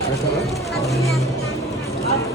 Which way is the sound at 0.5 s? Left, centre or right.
Centre.